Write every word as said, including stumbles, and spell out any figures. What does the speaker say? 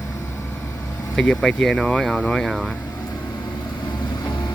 ขยับไปทีละน้อยเอาน้อยเอาฮะ